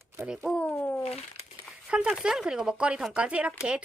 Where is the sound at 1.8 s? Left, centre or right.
Right.